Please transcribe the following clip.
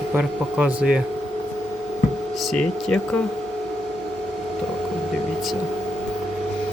Тепер показує сеть яка. Так, от дивіться.